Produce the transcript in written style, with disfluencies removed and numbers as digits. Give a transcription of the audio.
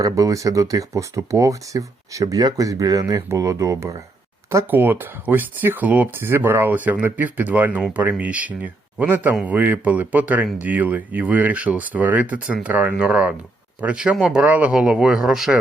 Прибилися до тих поступовців, щоб якось біля них було добре. Так от, ось ці хлопці зібралися в напівпідвальному приміщенні. Вони там випили, потренділи і вирішили створити Центральну Раду. Причому обрали головою Грушевського.